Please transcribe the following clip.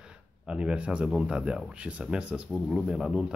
aniversează nunta de aur și să merg să spun glume la nunta.